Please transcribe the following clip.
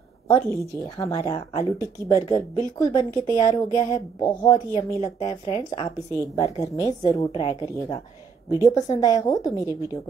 और लीजिए, हमारा आलू टिक्की बर्गर बिल्कुल बन के तैयार हो गया है। बहुत ही यम्मी लगता है फ्रेंड्स, आप इसे एक बार घर में ज़रूर ट्राई करिएगा। वीडियो पसंद आया हो तो मेरे वीडियो को